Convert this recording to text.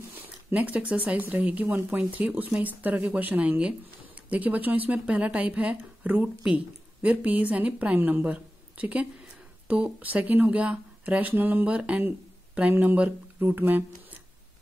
Next exercise रहेगी 1.3, उसमें इस तरह के क्वेश्चन आएंगे। देखिए बच्चों, इसमें पहला टाइप है root p where p is any prime number, ठीक है। तो सेकंड हो गया rational number and prime number root में।